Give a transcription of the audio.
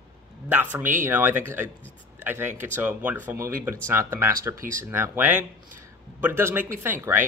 Not for me, you know, I think it's a wonderful movie, but it's not the masterpiece in that way. But it does make me think, right?